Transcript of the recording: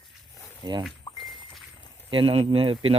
Ayan. Yan ang.